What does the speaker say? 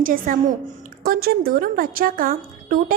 చేశాము. కొంచెం దూరం వచ్చాక 2.